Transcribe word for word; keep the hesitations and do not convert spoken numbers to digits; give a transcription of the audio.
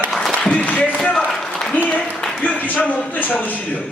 Bir jest var. Niye? Diyor ki Çamoluk'ta çalışılıyor.